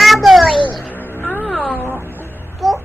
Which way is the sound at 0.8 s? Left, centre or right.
Left.